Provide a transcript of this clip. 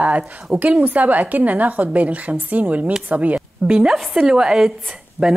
وكل مسابقة كنا ناخذ بين 50 وال100 صبية. بنفس الوقت.